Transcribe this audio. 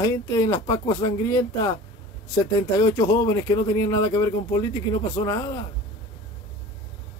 Gente en las Pascuas Sangrientas, 78 jóvenes que no tenían nada que ver con política y no pasó nada.